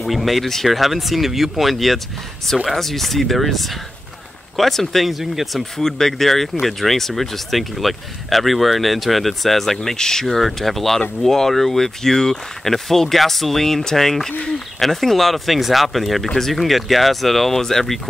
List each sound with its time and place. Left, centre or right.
0.0 s speech: centre
9.9 s speech: centre
10.2 s speech: centre